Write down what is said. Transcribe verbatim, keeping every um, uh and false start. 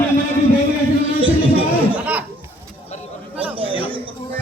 ಬೇಗ.